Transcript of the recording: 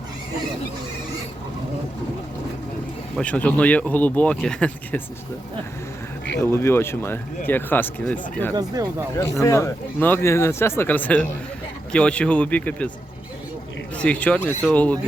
Бачу, одно є голубоке, таке смішне. Голубі очі має. Такі як хаски, дивіться, такі гарні. Ну, ні, ну, чесно, красиво. Такі очі голубі, капець. Всіх чорні, цього голубі.